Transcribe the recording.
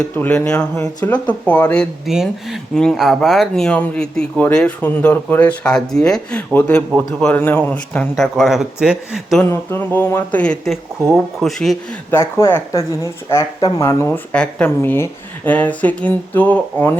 তুলে নেওয়া হয়েছিল। তো পরের দিন আবার নিয়ম রীতি করে সুন্দর করে সাজিয়ে ওদের বধূবরণের অনুষ্ঠানটা করা হচ্ছে। তো নতুন বৌমা তো এতে খুব খুশি। দেখো একটা জিনিস, একটা মানুষ, একটা মেয়ে, সে কিন্তু অনেক।